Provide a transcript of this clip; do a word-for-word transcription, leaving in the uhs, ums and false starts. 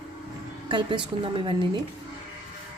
కలిపేసుకుందాం ఇవన్నీ.